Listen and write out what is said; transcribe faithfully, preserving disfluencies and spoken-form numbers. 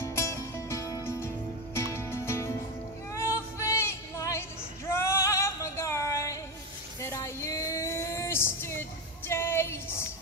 You're fake like this drama guy that I used to date.